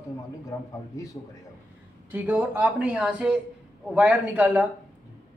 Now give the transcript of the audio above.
तो मान लो ground fault ही show करेगा। ठीक है, और आपने यहाँ से वायर निकाला।